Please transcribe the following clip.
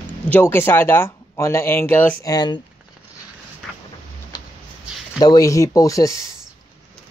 Joe Quesada on the angles and the way he poses.